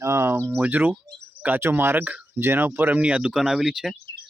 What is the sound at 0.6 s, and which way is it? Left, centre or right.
Speech, right.